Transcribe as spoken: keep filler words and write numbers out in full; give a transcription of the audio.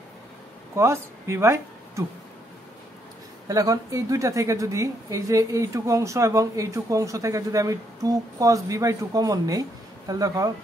cos B by two তাহলে এখন এই দুইটা থেকে যদি এই যে এইটুকু অংশ এবং এইটুকু অংশ থেকে যদি আমি two cos B by two common নেই তাহলে দেখো।